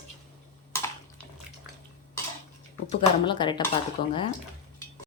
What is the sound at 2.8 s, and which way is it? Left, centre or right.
Speech, centre.